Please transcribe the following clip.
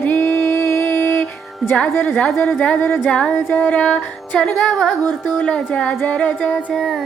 జాజర జాజర జాజర జాజర చలుగవ గుర్తుల జాజర జాజర.